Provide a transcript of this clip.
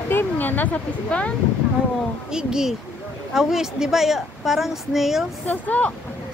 Team nga nasa pispan? Oo. Igi. Awis, di ba? Parang snails? Suso.